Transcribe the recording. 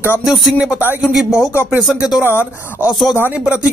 कामदेव सिंह ने बताया कि उनकी बहू का ऑपरेशन के दौरान असावधानी बरती।